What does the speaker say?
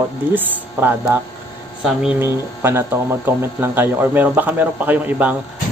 This product sa mini pan na to, mag-comment lang kayo or baka meron pa kayong ibang